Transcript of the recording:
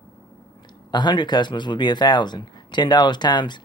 100 customers would be 1,000. $10 times